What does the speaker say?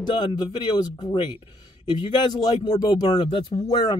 Done. The video is great. If you guys like more Bo Burnham, that's where I'm